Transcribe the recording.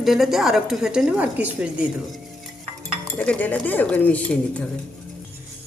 ঢেলে দিয়ে আর একটু ফেটে নেবো আর কিশমিশ দিয়ে দেবো। এটাকে ঢেলে দিয়ে ওখানে মিশিয়ে নিতে হবে।